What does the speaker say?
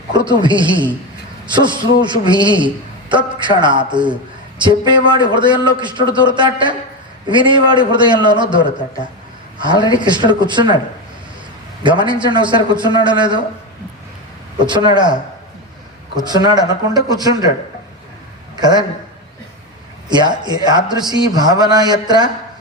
కృతుభి శుశ్రూషుభి తత్క్షణాత్. చెప్పేవాడి హృదయంలో కృష్ణుడు దూరతాట, వినేవాడి హృదయంలోనూ దూరతాట. ఆల్రెడీ కృష్ణుడు కూర్చున్నాడు. గమనించండి ఒకసారి, కూర్చున్నాడో లేదో. కూర్చున్నాడా? కూర్చున్నాడు అనుకుంటే కూర్చుంటాడు కదండి. యాదృశీ భావన ఎత్ర.